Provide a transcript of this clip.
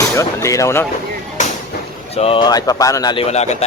Yun, ang linaw nun. So, kahit pa paano, naliwanagan tayo.